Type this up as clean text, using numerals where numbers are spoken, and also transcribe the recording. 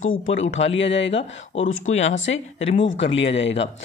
ऊपर उठा लिया जाएगा और उसको यहाँ से रिमूव कर लिया जाएगा।